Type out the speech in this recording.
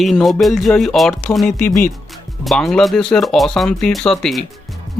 এই নোবেলজয়ী অর্থনীতিবিদ বাংলাদেশের অশান্তির সাথে।